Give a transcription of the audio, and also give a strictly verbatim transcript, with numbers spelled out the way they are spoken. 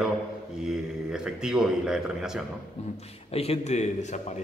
Y efectivo y la determinación, ¿no? Hay gente desaparecida.